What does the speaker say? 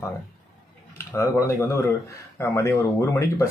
அதாவது குழந்தைக்கு வந்து ஒரு மதியம் ஒரு 1 மணிக்கு பசி.